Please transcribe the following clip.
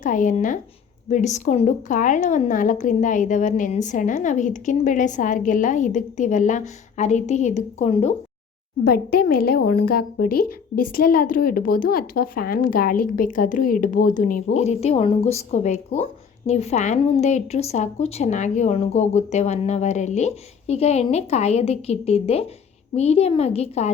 ಕಾಯನ್ನು ಬಿಡಿಸ್ಕೊಂಡು ಕಾಳನ್ನ ಒಂದು 4ರಿಂದ 5 ಅವರ್ ನೆನೆಸೋಣ. ನಾವು ಹಿದ್ಕಿನ ಬೇಳೆ ಸಾರಿಗೆಲ್ಲ ಹಿದಕ್ತೀವಲ್ಲ, ಆ ರೀತಿ ಹಿದ್ಕೊಂಡು ಬಟ್ಟೆ ಮೇಲೆ ಒಣಗಾಕ್ಬಿಡಿ. ಬಿಸಿಲಲ್ಲಾದರೂ ಇಡ್ಬೋದು ಅಥವಾ ಫ್ಯಾನ್ ಗಾಳಿಗೆ ಬೇಕಾದರೂ ಇಡ್ಬೋದು. ನೀವು ಈ ರೀತಿ ಒಣಗಿಸ್ಕೋಬೇಕು. ನೀವು ಫ್ಯಾನ್ ಮುಂದೆ ಇಟ್ಟರೂ ಸಾಕು, ಚೆನ್ನಾಗಿ ಒಣಗೋಗುತ್ತೆ 1 ಅವರಲ್ಲಿ. ಈಗ ಎಣ್ಣೆ ಕಾಯೋದಕ್ಕಿಟ್ಟಿದ್ದೆ, ಮೀಡಿಯಮ್ ಆಗಿ.